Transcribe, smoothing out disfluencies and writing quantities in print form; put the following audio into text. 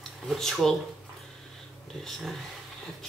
Voor de school. Dus.